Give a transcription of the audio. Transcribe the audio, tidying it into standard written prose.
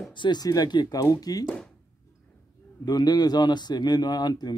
So esilaki, ekauki. Donc ndenge eza wana, semaine entre.